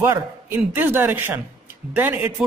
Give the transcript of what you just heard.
were in this direction, then it would